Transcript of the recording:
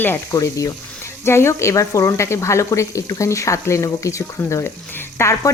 Add করে দিও। যাই হোক, এবার ফোড়নটাকে ভালো করে একটুখানি সাঁতলে নেবো কিছুক্ষণ ধরে। তারপর।